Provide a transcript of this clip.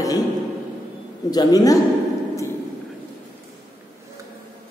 रही जमीन थी।